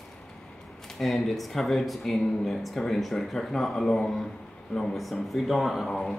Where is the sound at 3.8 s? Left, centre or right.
Centre.